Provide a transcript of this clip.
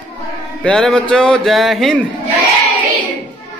प्यारे बच्चों, जय हिंद।